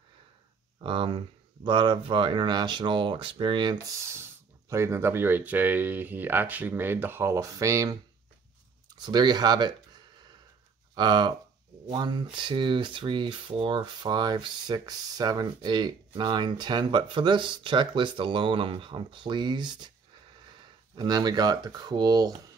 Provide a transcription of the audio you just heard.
A lot of international experience. Played in the WHA. He actually made the Hall of Fame. So there you have it. 1, 2, 3, 4, 5, 6, 7, 8, 9, 10. But for this checklist alone, I'm pleased. And then we got the cool